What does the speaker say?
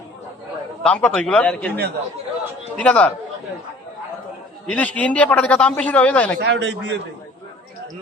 দাম কত এগুলোর? 3000। ইলিশ কি ইন্ডিয়া পাঠাতে দাম বেশি হয়ে যায় নাকি? দিয়ে।